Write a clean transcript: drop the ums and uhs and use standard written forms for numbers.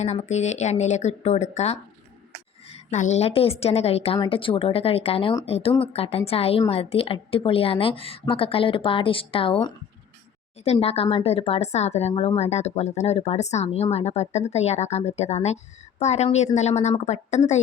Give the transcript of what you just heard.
നമുക്ക് ഈ എണ്ണയിലേക്ക് ഇട്ട് കൊടുക്കാം. നല്ല ടേസ്റ്റാണ് കഴിക്കാൻ വേണ്ടി. ചൂടോടെ കഴിക്കാനും ഇതും കട്ടൻ ചായയും മതി, അടിപൊളിയാണ്. മക്കൾക്കെല്ലാം ഒരുപാട് ഇഷ്ടമാവും. ഇതുണ്ടാക്കാൻ വേണ്ടി ഒരുപാട് സാധനങ്ങളും വേണ്ട, അതുപോലെ തന്നെ ഒരുപാട് സമയവും വേണ്ട, പെട്ടെന്ന് തയ്യാറാക്കാൻ പറ്റിയതാണ്. അപ്പോൾ ആരെങ്കിലും വരുന്നെല്ലാം നമുക്ക് പെട്ടെന്ന്.